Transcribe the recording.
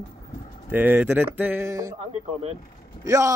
Angekommen. Ja.